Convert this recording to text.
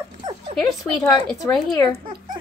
Here, sweetheart. It's right here.